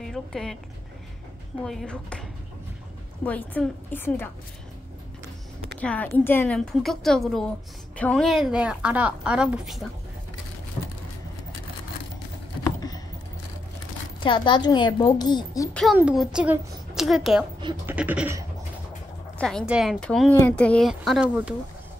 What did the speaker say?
이렇게 뭐 있습니다. 자, 이제는 본격적으로 병에 대해 알아봅시다. 자, 나중에 먹이 2편도 찍을게요. 자, 이제 병에 대해 알아보도록.